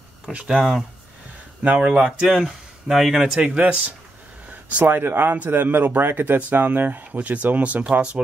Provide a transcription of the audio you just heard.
Push down. Now we're locked in. Now you're going to take this, slide it onto that metal bracket that's down there, which is almost impossible.